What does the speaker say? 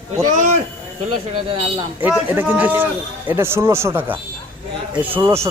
1600 টাকা আনলাম। এটা কিন্তু এটা 1600 টাকা। এই 1600।